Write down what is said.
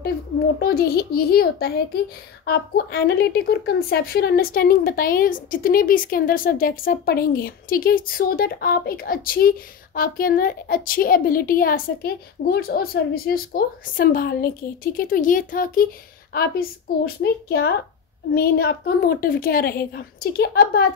मोटो यही होता है कि आपको एनालिटिक और कंसेप्चुअल अंडरस्टैंडिंग बताएं जितने भी इसके अंदर सब्जेक्ट्स आप पढ़ेंगे, ठीक है, सो that आप एक अच्छी, आपके अंदर अच्छी एबिलिटी आ सके गुड्स और सर्विसेज को संभालने की, ठीक है। तो ये था कि आप इस कोर्स में क्या मेन आपका मोटिव क्या रहेगा, ठीक है। अब बात।